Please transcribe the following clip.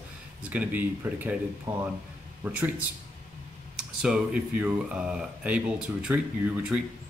is going to be predicated upon retreats. So if you are able to retreat, you retreat.